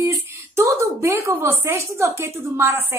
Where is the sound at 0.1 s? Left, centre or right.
Right.